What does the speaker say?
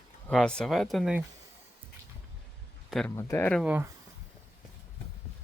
Газ заведений, термодерево.